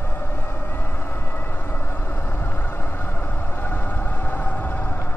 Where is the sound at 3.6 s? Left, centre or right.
Left.